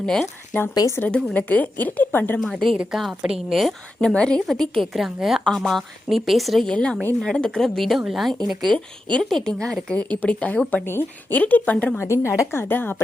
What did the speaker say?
நான் பேசுறது உனக்கு இரிட்டேட் பண்ணுற மாதிரி இருக்கா அப்படின்னு நம்ம ரேவதி கேட்குறாங்க. ஆமாம், நீ பேசுகிற எல்லாமே நடந்துக்கிற விதம்லாம் எனக்கு இரிட்டேட்டிங்காக இருக்குது. இப்படி தயவு பண்ணி இரிட்டேட் பண்ணுற மாதிரி நடக்காத.